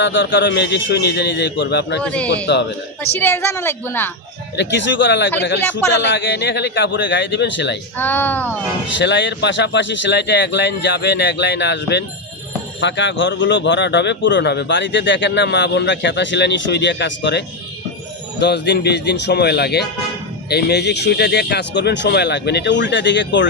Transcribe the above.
দরকার ওই ম্যাজিক সুই নিজে নিজেই করবে, আপনার কিছু করতে হবে না। সিলাই জানা লাগবে না। এটা কিছুই করা লাগবে না, খালি সুতা লাগিয়ে নিয়ে খালি কাপড়ে গায়ে দিবেন সেলাই। সেলাইয়ের পাশাপাশি সেলাইটা এক লাইন যাবেন এক লাইন আসবেন, ফাঁকা ঘরগুলো ভরাট হবে, পূরণ হবে। বাড়িতে দেখেন না মা বোনরা খেতা সেলানি সুই দিয়ে কাজ করে, 10 দিন 20 দিন সময় লাগে। এই ম্যাজিক সুইটা দিয়ে কাজ করবেন, সময় লাগবে না। এটা উল্টা দিকে করলে।